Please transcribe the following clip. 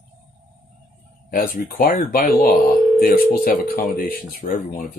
As required by law, they are supposed to have accommodations for everyone if